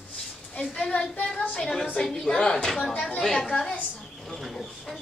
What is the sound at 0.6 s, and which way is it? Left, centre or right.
A child's voice, centre.